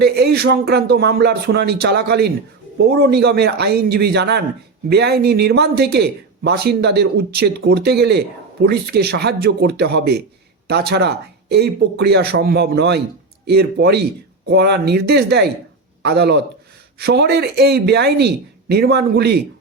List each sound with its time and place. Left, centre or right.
0.0 s speech: right